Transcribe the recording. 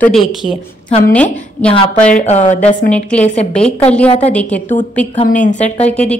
तो देखिए हमने यहाँ पर 10 मिनट के लिए इसे बेक कर लिया था। देखिए टूथपिक हमने इंसर्ट करके।